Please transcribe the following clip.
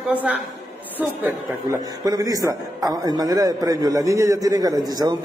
Cosa súper. Espectacular. Bueno, ministra, en manera de premio, la niña ya tiene garantizado un